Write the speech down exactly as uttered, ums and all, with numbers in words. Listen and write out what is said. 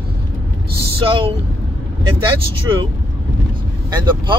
So, if that's true, and the public